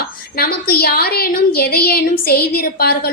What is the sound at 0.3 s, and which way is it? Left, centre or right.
A woman's voice, left.